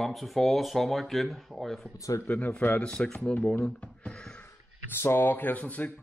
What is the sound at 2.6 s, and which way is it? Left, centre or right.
Speech, left.